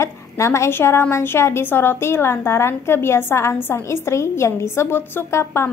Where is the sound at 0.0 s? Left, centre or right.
Left.